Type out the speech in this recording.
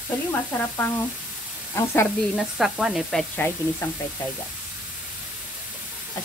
Actually, masarap ang sardinas sa kwan eh, pechay, ginisang pechay, guys. At